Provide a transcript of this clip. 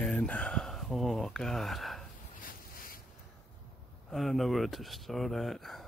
And oh God, I don't know where to start at.